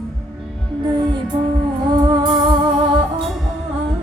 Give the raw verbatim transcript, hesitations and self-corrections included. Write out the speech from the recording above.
ได้บ่